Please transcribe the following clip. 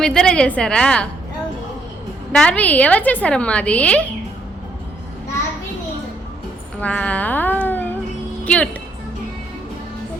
ఇద్దరే చేశారా? డార్వి, ఎవరు చేశారమ్మా అది? Wow, cute.